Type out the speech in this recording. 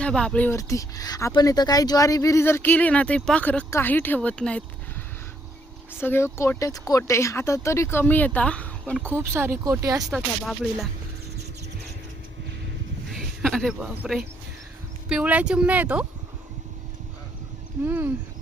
ह्या बाबळीवरती आपण इथं काही ज्वारी बिरी जर केली ना, ते पाखरं काही ठेवत नाहीत. सगळे कोटेच कोटे. आता तरी कमी येतात, पण खूप सारी कोटे असतात ह्या बाबळीला. अरे बापरे, पिवळ्या चिमण्या येतो.